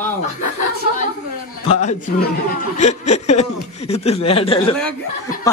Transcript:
पाँच। ये तो नया डायलॉग।